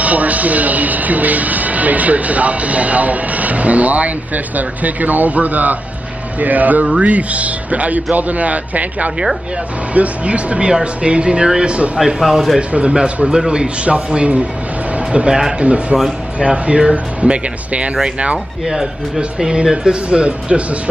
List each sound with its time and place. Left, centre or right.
0.0 s speech: right
12.2 s speech: centre
12.5 s speech: right
18.7 s speech: centre